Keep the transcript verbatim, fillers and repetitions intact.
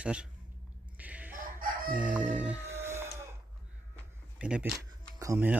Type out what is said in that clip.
Ee, belə bir kamera.